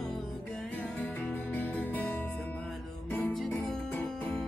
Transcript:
गया, संभालो मुझको।